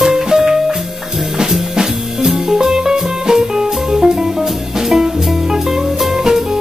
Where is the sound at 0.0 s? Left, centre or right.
Centre.